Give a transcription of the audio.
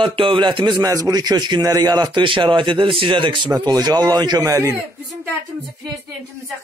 Dövlətimiz məcburi köçkünlərə yaratdığı şəraitdə də sizə də qismət olacaq Allahın köməkliyi ilə. Bizim dərdimizi prezidentimizə.